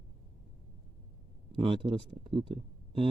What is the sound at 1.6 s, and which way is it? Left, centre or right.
Speech, centre.